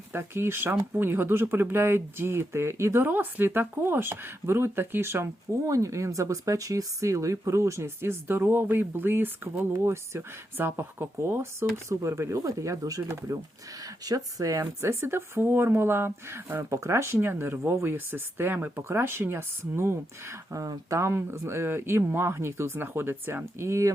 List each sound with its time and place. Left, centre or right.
0.1 s speech: right
14.6 s speech: right